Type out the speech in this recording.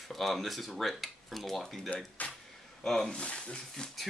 This is Rick from The Walking Dead. There's two.